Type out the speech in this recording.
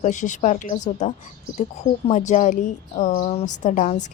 कशिश पार्कलाच होता. तिथे खूप मजा आली, मस्त डान्स.